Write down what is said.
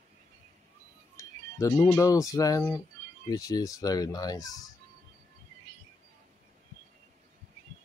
The noodles van, which is very nice.